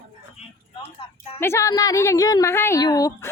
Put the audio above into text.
ไม่ชอบหน้านี้ยังยื่นมาให้อยู่